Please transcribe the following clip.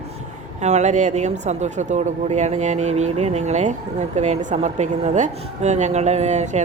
വളരെയധികം സന്തോഷത്തോടു കൂടിയാണ് ഞാൻ ഈ വീഡിയോ നിങ്ങൾക്ക് വേണ്ടി സമർപ്പിക്കുന്നത്. ഇത് ഞങ്ങളുടെ.